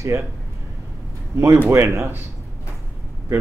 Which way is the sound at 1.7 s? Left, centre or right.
Right.